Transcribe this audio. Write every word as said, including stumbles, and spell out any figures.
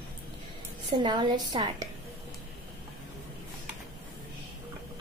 So now let's start.